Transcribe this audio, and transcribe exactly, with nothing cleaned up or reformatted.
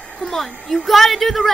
Come on, you gotta do the red.